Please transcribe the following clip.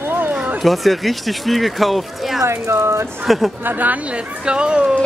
Du hast ja richtig viel gekauft. Ja. Oh mein Gott. Na dann, let's go.